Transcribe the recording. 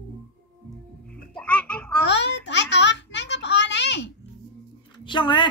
Tus aib os, nab koj puas os ne? Xyooj.